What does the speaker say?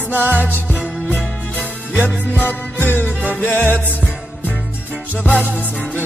Znać. Jedno tylko wiedz, że ważne są.